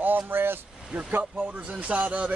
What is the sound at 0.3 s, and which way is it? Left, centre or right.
Speech, right.